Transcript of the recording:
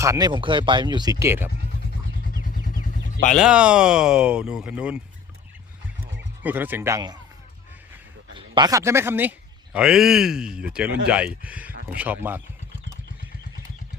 ขันเนี่ยผมเคยไปมันอยู่สีเกตครับ ไปแล้วนู่นขนุน นู่นขนุนเสียงดังอะ ป๋าขับใช่ไหมคำนี้เฮ้ยเดี๋ยวเจอรุ่นใหญ่ ผมชอบมาก